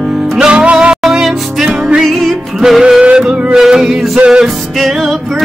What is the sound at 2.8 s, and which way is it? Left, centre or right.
Male singing, right.